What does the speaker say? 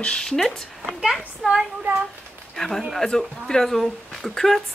Schnitt. Einen ganz neuen, oder? Ja, aber also wieder so gekürzt.